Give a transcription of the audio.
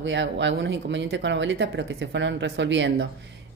Algunos inconvenientes con la boleta, pero que se fueron resolviendo.